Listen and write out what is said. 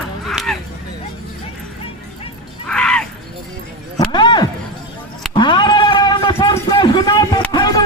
ఆరవ రౌండ్ పూర్తి చేసుకున్న 15.